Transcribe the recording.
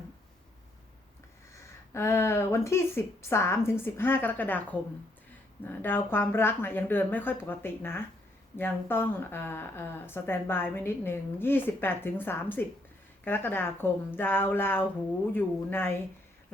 วันที่ 13 ถึง 15 กรกฎาคม นะดาวความรักนะยังเดินไม่ค่อยปกตินะ ยังต้อง standby ไว้นิดหนึ่ง28 ถึง 30 กรกฎาคม ดาวราหูอยู่ใน